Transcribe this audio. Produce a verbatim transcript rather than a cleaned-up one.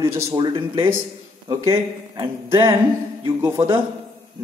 You just hold it in place, okay, and then you go for the